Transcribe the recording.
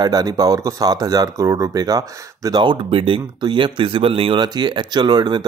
Adani power को 7,000 करोड़ रुपए का विदाउट बिडिंग, तो यह फिजिबल नहीं होना चाहिए। एक्चुअल वर्ल्ड में।